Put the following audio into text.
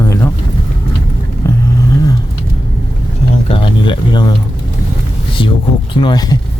เนาะ ทางการนี่แหละพี่น้องเอ้ย สีหกๆจังหน่อย